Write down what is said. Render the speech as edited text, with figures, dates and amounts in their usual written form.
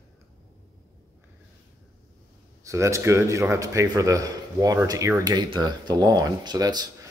So that's good. You don't have to pay for the water to irrigate the lawn. So that's